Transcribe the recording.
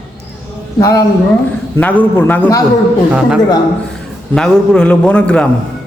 নারায়ণগঞ্জ। নাগরপুর। নাগরপুর। হ্যাঁ, নাগরপুর কোন গ্রাম? নাগরপুর হলো বনগ্রাম।